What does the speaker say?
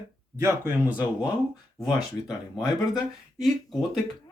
Дякуємо за увагу. Ваш Віталій Майберда і котик.